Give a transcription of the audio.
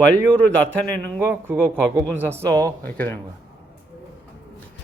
완료를 나타내는 거, 그거 과거분사 써. 이렇게 되는 거야.